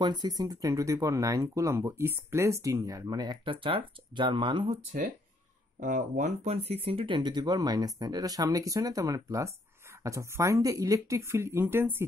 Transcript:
Into 10 to the power 9 coulomb is placed in air, মানে একটা charge যার মান হচ্ছে 1.6 into 10 to the power minus 9, এটা সামনে কিছু না, তার মানে প্লাস। আচ্ছা, find the electric field intensity.